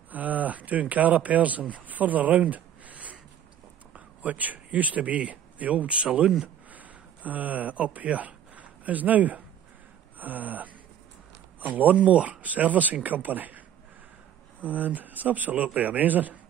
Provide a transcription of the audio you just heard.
Doing car repairs, and further round, which used to be the old saloon up here, is now a lawnmower servicing company, and it's absolutely amazing.